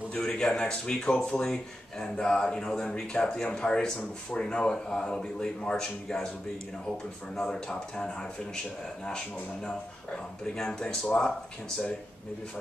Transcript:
We'll do it again next week, hopefully, and then recap the Empire 8s, and before you know it, it'll be late March, and you guys will be hoping for another top 10 high finish at Nationals. I know. Right. But again, thanks a lot. I can't say maybe if I.